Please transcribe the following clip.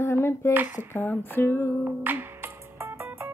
Time and place to come through.